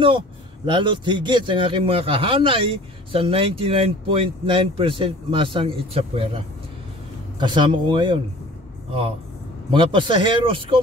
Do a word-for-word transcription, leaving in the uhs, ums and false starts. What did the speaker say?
Lalo't higit ang aking mga kahanay sa ninety-nine point nine percent masang Itsapuera. Kasama ko ngayon, oh, mga pasaheros ko.